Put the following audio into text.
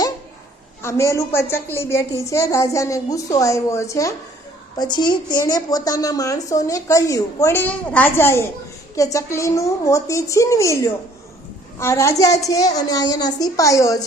આ મહેલ ઉપર ચકલી બેઠી છે. રાજાને ગુસ્સો આવ્યો છે. પછી તેણે પોતાના માણસોને કહ્યું, કોણે? રાજાએ, કે ચકલીનું મોતી છીનવી લ્યો. આ રાજા છે અને આ એના સિપાહીઓ છે.